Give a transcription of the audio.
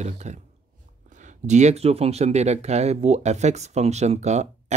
रखा है, gx जो फंक्शन दे रखा है वो fx function का।